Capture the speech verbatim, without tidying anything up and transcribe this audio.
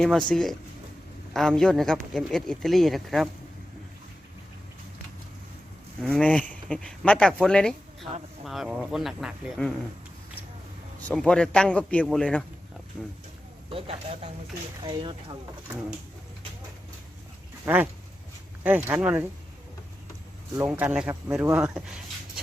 นี่มาซื้ออาร์มยนต์นะครับ เอ็ม เอส อิตาลีนะครับ นี่ มาตากฝนเลยนี่ ครับ มาแบบฝนหนักๆเลย อืมๆสมพอแต่ตั้งก็เปียกหมดเลยเนาะ ครับ อืม เดี๋ยวกลับไปเอาตังค์มาซื้อไอ้น็อตเทา อืมไป เฮ้ยหันมาหน่อยดิ ลงกันเลยครับ ไม่รู้ว่า